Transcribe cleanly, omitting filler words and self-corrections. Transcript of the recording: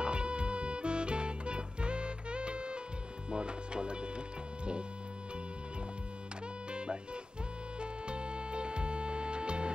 Mo ke sekolah dulu. Oke. Bye.